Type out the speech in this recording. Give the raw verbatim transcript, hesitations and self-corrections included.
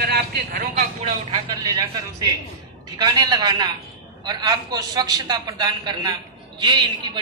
आपके घरों का कूड़ा उठाकर ले जाकर उसे ठिकाने लगाना और आपको स्वच्छता प्रदान करना, ये इनकी।